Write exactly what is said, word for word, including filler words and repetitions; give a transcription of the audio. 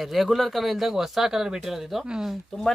Regular colour ಇಲ್ದಂಗೆ ಹೊಸ colour ಬಿಟ್ಟಿರೋದು ಇದು. ತುಂಬಾನೇ.